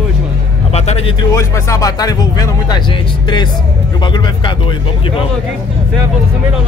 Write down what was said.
Hoje, mano? A batalha de trio hoje vai ser uma batalha envolvendo muita gente. Três. E o bagulho vai ficar doido. Vamos que vamos. Você é a votação melhor.